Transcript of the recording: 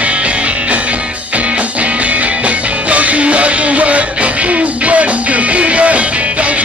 Don't you like the way I move when you feel it? Don't